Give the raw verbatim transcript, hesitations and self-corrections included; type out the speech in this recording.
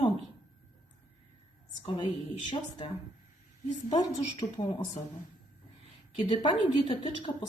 Nogi. Z kolei jej siostra jest bardzo szczupłą osobą. Kiedy pani dietetyczka